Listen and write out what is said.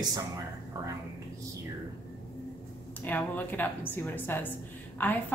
Somewhere around here. Yeah, we'll look it up and see what it says. I